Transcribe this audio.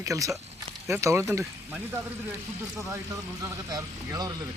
ಕೆಲಸ ಏ ತಗೊಳ್ತೀನಿ ರೀ. ಮನಿದಾದ್ರೆ ಇದ್ರ ಸುದ್ದಿ ಇರ್ತದ, ಇಟ್ಟದ್ರ ಲೂಸ್ ಆಗತ್ತೆ, ಯಾರು ಹೇಳೋರಿಲ್ಲ.